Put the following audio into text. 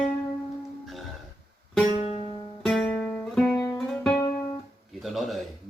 กี่ตัวโน้ตเลย